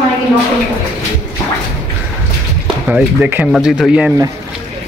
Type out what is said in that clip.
भाई देखें मस्जिद हुई है इनमें।